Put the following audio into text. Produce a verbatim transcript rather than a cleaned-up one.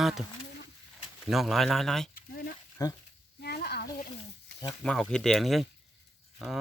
ตัว พี่น้องหลายหลายหลาย เลยเนาะ ฮะ ยาแล้วเอาเลยเฮ็ดอันนี้ ยักมาเอาเพชรแดงนี่เฮ้ย